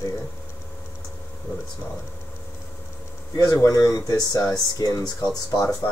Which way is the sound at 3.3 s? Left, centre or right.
Left.